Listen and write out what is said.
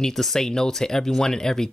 Need to say no to everyone and everything.